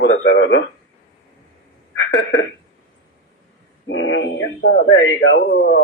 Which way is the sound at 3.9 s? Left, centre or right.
Left.